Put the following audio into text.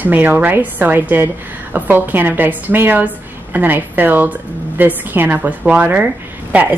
Tomato rice. So I did a full can of diced tomatoes, and then I filled this can up with water. That is